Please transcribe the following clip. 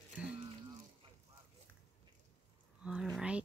Alright.